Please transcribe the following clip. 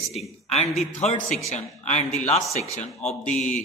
And the third section and the last section of the